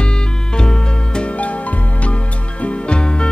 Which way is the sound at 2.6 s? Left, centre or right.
Left.